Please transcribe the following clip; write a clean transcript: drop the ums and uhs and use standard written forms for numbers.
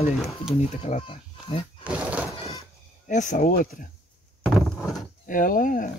Olha aí, que bonita que ela tá, né? Essa outra, ela